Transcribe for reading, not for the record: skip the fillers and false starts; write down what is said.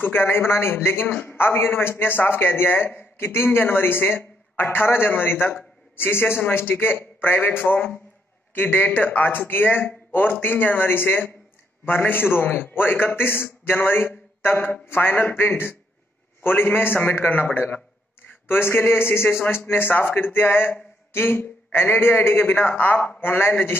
को क्या नहीं बनानी। लेकिन अब यूनिवर्सिटी ने साफ कह दिया है कि 3 जनवरी से 18 जनवरी तक सीसीएस यूनिवर्सिटी के प्राइवेट फॉर्म की डेट आ चुकी है और 3 जनवरी से भरने शुरू होंगे और 31 जनवरी तक final print college में सबमिट करना पड़ेगा। तो इसके लिए सीसीएस यूनिवर्सिटी ने साफ कर दिया है कि NAD ID के बिना आप ऑनलाइन रजिस्ट्रेशन।